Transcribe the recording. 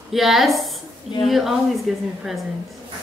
Yes. He always gives me presents.